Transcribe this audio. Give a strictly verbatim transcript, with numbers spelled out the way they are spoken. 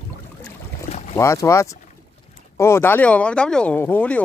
Watch, watch. Oh, dali oh, mga W. Oh, huli.